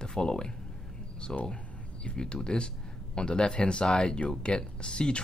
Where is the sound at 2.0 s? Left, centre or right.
Left.